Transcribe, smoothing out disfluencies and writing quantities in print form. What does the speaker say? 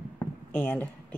And